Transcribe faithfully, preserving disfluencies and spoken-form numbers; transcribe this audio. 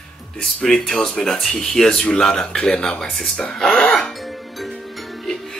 The Spirit tells me that He hears you loud and clear now, my sister. Ah!